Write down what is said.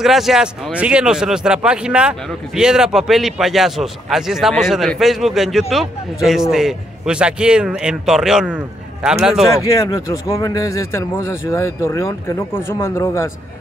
Gracias. No, gracias. Síguenos en nuestra página, Claro que sí. Piedra, Papel y Payasos. Así estamos en el Facebook, en YouTube. Pues aquí en Torreón, hablando. Un mensaje a nuestros jóvenes de esta hermosa ciudad de Torreón, que no consuman drogas.